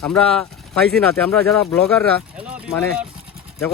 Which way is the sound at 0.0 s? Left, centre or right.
Centre.